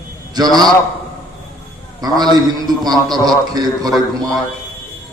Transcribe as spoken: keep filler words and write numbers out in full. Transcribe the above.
জনাব, বাঙালি হিন্দু পান্তা ভাত খেয়ে ঘরে ঘুমায়।